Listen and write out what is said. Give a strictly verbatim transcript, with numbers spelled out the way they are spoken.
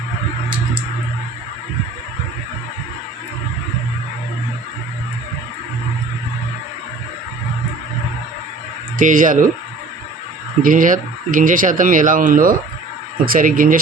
తేజాలు గింజ గింజ శాతం ఎలా ఉందో ఒకసారి గింజ.